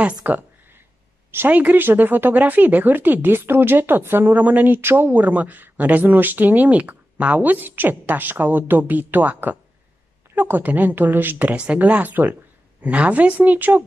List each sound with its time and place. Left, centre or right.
0.0 s speech: right
11.5 s speech: right